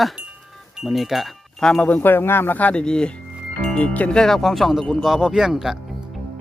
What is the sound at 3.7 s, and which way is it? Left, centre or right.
Speech, left.